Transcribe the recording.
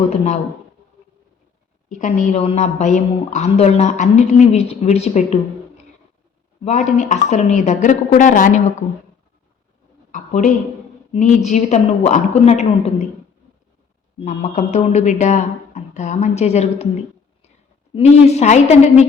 పోతున్నావు. ఇక నీలో ఉన్న భయము, ఆందోళన అన్నిటినీ విడిచిపెట్టు. వాటిని అస్సలు నీ దగ్గరకు కూడా రానివ్వకు. అప్పుడే నీ జీవితం నువ్వు అనుకున్నట్లు ఉంటుంది. నమ్మకంతో ఉండు బిడ్డ, అంతా మంచే జరుగుతుంది. నీ సాయి తండ్రి.